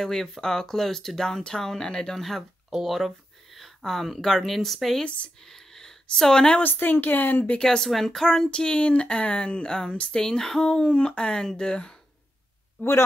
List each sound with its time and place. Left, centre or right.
0.0 s speech: centre
2.7 s speech: centre
3.5 s a sound: centre
4.2 s speech: centre
5.0 s speech: left
5.4 s a sound: centre
6.1 s speech: centre
6.6 s speech: left
7.5 s speech: centre
8.5 s speech: left
10.2 s speech: centre
10.7 s speech: left